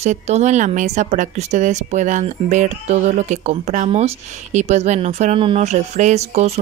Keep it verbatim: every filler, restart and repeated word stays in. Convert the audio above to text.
Todo en la mesa para que ustedes puedan ver todo lo que compramos. Y pues bueno, fueron unos refrescos,